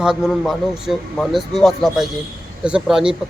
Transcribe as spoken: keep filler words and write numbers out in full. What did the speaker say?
भाग म्हणून मानव माणूस बी वाचला पाहिजे, तसं प्राणी.